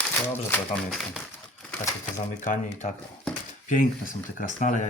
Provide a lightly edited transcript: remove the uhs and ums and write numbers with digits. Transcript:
Dobrze, to tam jest. Takie to zamykanie i tak. Piękne są te krasnale. Ja